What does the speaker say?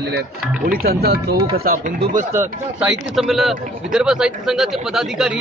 आहेत. पोलिसांचा चोख असा बंदोबस्त. साहित्य संमेलन, विदर्भ साहित्य संघाचे पदाधिकारी.